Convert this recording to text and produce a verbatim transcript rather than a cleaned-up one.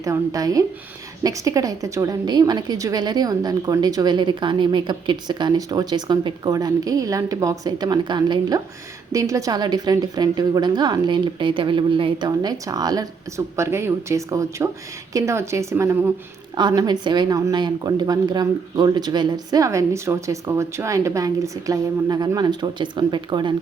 ఉంటాయి. నెక్స్ట్ ఇక్కడ అయితే చూడండి, మనకి జ్యువెలరీ ఉందనుకోండి, జ్యువెలరీ కానీ మేకప్ కిట్స్ కానీ స్టోర్ చేసుకొని పెట్టుకోవడానికి ఇలాంటి బాక్స్ అయితే మనకి ఆన్లైన్లో దీంట్లో చాలా డిఫరెంట్ డిఫరెంట్వి కూడా ఆన్లైన్లో ఇప్పుడైతే అవైలబుల్ అయితే ఉన్నాయి. చాలా సూపర్గా యూజ్ చేసుకోవచ్చు. కింద వచ్చేసి మనము ఆర్నమెంట్స్ ఏవైనా ఉన్నాయనుకోండి, one gram gold jewellers అవన్నీ స్టోర్ చేసుకోవచ్చు. అండ్ బ్యాంగిల్స్ ఇట్లా ఏమున్నా కానీ మనం స్టోర్ చేసుకొని పెట్టుకోవడానికి.